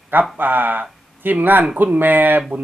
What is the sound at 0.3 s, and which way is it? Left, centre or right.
Speech, right.